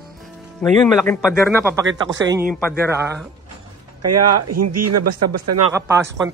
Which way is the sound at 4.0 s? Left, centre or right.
Right.